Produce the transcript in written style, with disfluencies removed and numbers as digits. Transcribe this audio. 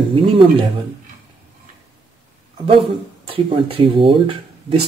Minimum level above 3.3 volt, this